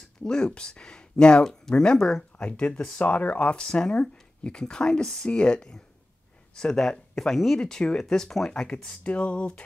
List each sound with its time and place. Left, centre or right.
0.2 s speech: centre
2.3 s speech: left; by 8.6 s centre
8.8 s speech: left